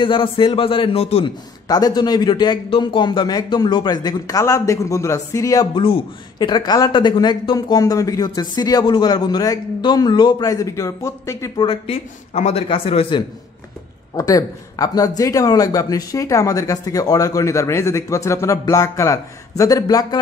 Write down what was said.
যারা সেল বাজারে নতুন তাদের জন্য এই ভিডিওটি একদম কম দামে, একদম লো প্রাইস। দেখুন কালার দেখুন বন্ধুরা, সিরিয়া ব্লু, এটার কালারটা দেখুন একদম কম দামে বিক্রি হচ্ছে। Syria blue colour বন্ধুরা, একদম লো প্রাইসে বিক্রি হবে। প্রত্যেকটি প্রোডাক্টই আমাদের কাছে রয়েছে, অতএব আপনার যেটা ভালো লাগবে আপনি সেইটা আমাদের কাছ থেকে অর্ডার করে নিতে পারবেন। এই যে দেখতে পাচ্ছেন আপনারা ব্ল্যাক কালার, যাদের ব্ল্যাক কালার।